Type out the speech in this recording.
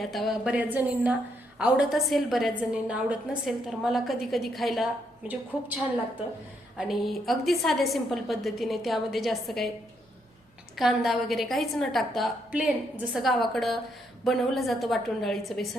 आता बऱ्याच जणींना आवडत असेल, बऱ्याच जणींना आवडत नसेल, तर मला कधी कधी खायला म्हणजे खूप छान लागतं. आणि अगदी साध्या सिंपल पद्धतीने, त्यामध्ये जास्त काही कांदा वगैरे काहीच न टाकता प्लेन जसं गावाकडं बनवलं जातं वाटून डाळीचं बेसन.